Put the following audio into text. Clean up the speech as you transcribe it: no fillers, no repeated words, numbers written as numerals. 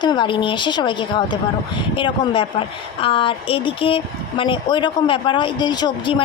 তুমি বাড়ি নিয়ে এসে সবাইকে খাওয়াতে পারো, এরকম ব্যাপার। আর এদিকে মানে ওই রকম ব্যাপার হয়, যদি সবজি।